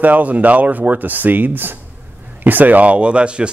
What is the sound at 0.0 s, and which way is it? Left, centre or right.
Speech, right.